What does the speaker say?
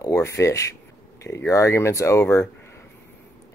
Or fish. Okay, your argument's over.